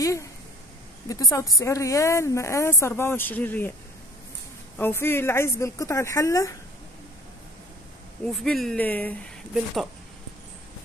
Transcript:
ب99 ريال، مقاس 24 ريال. أو في اللي عايز بالقطعة الحلة، وفي بالطقم.